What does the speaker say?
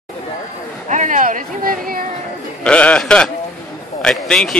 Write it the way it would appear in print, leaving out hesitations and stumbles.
I don't know. Does he live here? I think he.